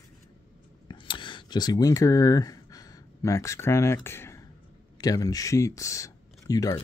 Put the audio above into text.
Jesse Winker, Max Kranick, Gavin Sheets, Yu.